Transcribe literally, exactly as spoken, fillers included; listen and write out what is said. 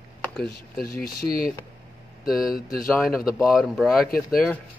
Because as you see the design of the bottom bracket there,